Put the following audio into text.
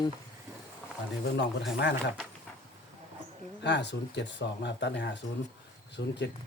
อันนี้เบิ่งน้องเพิ่นให้มานะครับ5072นะครับตัดใน50 07